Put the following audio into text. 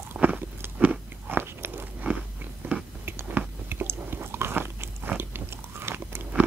(no speech)